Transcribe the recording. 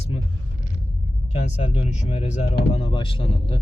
Kentsel dönüşüme rezerv alana başlanıldı.